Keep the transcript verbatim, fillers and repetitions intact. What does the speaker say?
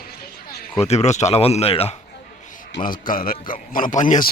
కోతి బ్రోస్ చాలా మంది ఉన్నారు ఇక్కడ. మన మన పని చేస్తున్నారు.